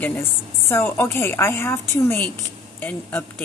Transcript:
Goodness. So, okay, I have to make an update.